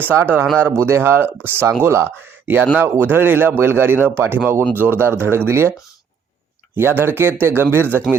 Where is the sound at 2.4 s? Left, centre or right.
Right.